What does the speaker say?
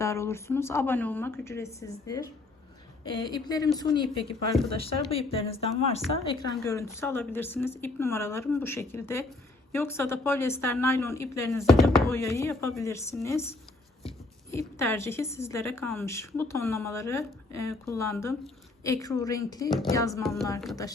Olursunuz. Abone olmak ücretsizdir. İplerim suni ipek ip arkadaşlar. Bu iplerinizden varsa ekran görüntüsü alabilirsiniz. İp numaralarım bu şekilde. Yoksa da polyester naylon iplerinizle de bu oyayı yapabilirsiniz. İp tercihi sizlere kalmış. Bu tonlamaları kullandım. Ekru renkli yazmamlı arkadaşlar.